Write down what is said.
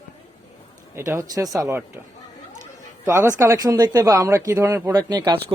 এটা হচ্ছে সালোয়ারটা। তো আদার্স কালেকশন দেখতে বা আমরা কি ধরনের প্রোডাক্ট নিয়ে কাজ